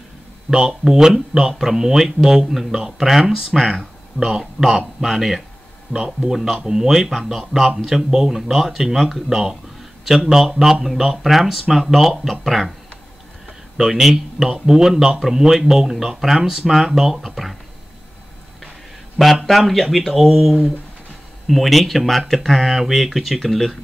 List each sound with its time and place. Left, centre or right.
0.5 s speech: centre
5.9 s speech: centre
6.3 s speech: centre
13.7 s speech: centre
19.1 s speech: centre